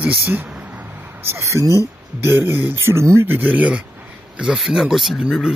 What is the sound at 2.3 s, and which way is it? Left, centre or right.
Speech, right.